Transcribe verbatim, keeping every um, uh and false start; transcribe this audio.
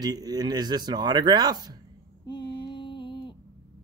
And is this an autograph? Mm.